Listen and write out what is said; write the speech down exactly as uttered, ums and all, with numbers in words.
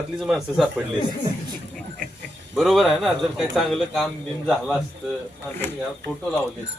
घरातलीच माणसं सापडली असती. बरोबर आहे ना? जर काही चांगलं काम बिम झालं असतं, माणसाने घरात फोटो लावले.